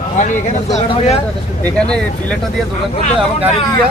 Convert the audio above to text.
আমি এখানে জোগাড় হইয়া এখানে ফিলেটটা দিয়ে জোগাড় করলে আমার গাড়ি দিয়ে।